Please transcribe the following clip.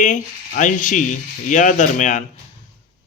80 या दरम्यान.